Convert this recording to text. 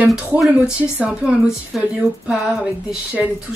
J'aime trop le motif, c'est un peu un motif léopard avec des chaînes et tout.